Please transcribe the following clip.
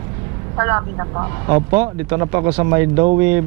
Sa lobby na po. Opo, dito na po ako sa may Dowie.